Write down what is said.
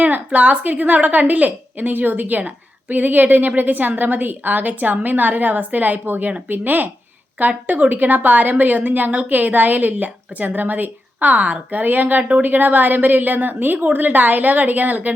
Flask ഇരിക്കുന്ന അവിടെ കണ്ടില്ലേ എന്ന് ചോദിക്കുകയാണ്. അപ്പോൾ ഇത് കേട്ട് കഴിഞ്ഞപ്പോഴേക്ക് ചന്ദ്രമതി ആകെ ചമ്മി നാറിയൊരു അവസ്ഥയിലായി പോവുകയാണ്. പിന്നെ കട്ട് കുടിക്കണ പാരമ്പര്യമൊന്നും ഞങ്ങൾക്ക് ഏതായാലും ഇല്ല. അപ്പൊ ചന്ദ്രമതി, ആർക്കറിയാൻ കട്ട് കുടിക്കണ പാരമ്പര്യം ഇല്ലെന്ന്, നീ കൂടുതൽ ഡയലോഗ് അടിക്കാൻ നിൽക്കണ്ട.